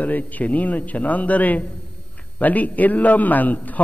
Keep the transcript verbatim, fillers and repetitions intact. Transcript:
داره، چنین و چنان داره، ولی الا من.